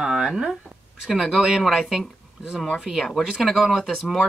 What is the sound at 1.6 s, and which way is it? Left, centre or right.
Speech, centre.